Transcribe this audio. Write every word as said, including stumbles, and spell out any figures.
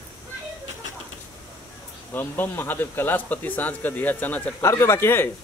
बम बम महादेव कैलाशपति साँझ का दिया चना चटपटी। और कोई बाकी है?